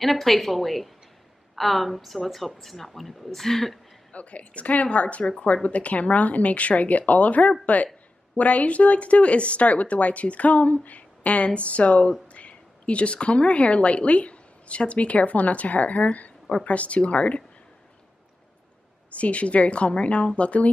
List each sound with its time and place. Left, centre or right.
0.0 s speech: centre
4.1 s speech: left
11.4 s speech: left
19.1 s speech: left